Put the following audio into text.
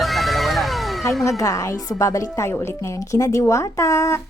Dalawa na. Hi mga guys! So babalik tayo ulit ngayon kina Diwata.